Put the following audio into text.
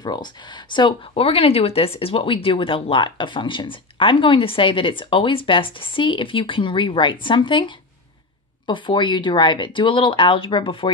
Rules. So what we're going to do with this is what we do with a lot of functions. I'm going to say that it's always best to see if you can rewrite something before you derive it. Do a little algebra before